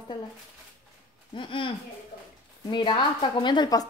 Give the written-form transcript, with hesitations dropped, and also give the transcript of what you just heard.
Mira, está comiendo el pastel.